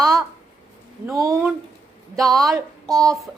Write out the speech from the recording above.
Noon, dal, cough.